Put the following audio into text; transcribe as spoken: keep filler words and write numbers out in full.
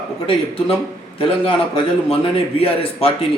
ఒకటే చెప్తున్నాం, తెలంగాణ ప్రజలు మొన్ననే బీఆర్ఎస్ పార్టీని.